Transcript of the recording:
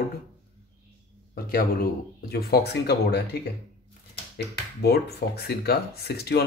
और क्या बोलूँ, जो फॉक्सिन का बोर्ड है, ठीक है, एक बोर्ड फॉक्सिन का 61।